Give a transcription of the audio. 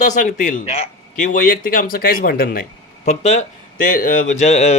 सांगतील की वैयक्तिक आमचं काहीच भांडण नाही, फक्त ते.